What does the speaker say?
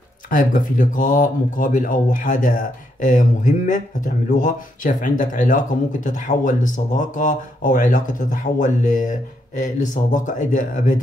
هيبقى في لقاء مقابل أو حاجة مهمة هتعملوها. شايف عندك علاقة ممكن تتحول لصداقة، أو علاقة تتحول لصداقة أبدية.